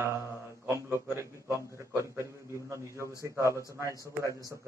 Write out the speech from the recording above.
କମ୍ ଲୋକରେ କି କମ୍ ଥରେ କରିପାରିବେ, ବିଭିନ୍ନ ନିଯୋଗ ସହିତ ଆଲୋଚନା, ଏସବୁ ରାଜ୍ୟ ସରକାର।